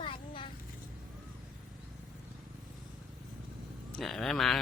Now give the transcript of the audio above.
เนี่ยเห็นไหมมา